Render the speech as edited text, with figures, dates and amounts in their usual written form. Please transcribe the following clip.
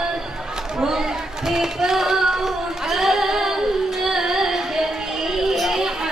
رب فارحمنا جميعا.